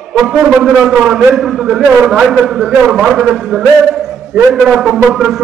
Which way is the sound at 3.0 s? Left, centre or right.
Centre.